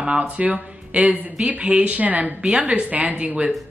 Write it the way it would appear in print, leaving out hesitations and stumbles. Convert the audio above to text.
Out to is be patient and be understanding with